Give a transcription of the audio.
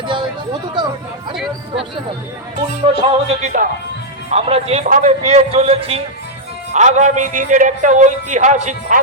পূর্ণ সহযোগিতা আমরা যেভাবে পেয়ে চলেছি, আগামী দিনের একটা ঐতিহাসিক।